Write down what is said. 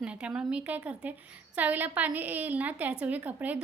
नाही. त्यामुळे मी काय करते, चावीला पाणी येईल ना त्याचवेळी कपडे.